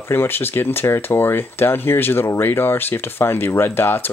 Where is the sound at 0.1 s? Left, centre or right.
Left.